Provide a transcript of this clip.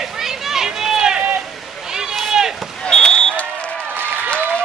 Even! Even!